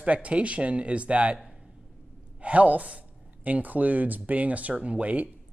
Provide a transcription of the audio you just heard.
Expectation is that health includes being a certain weight.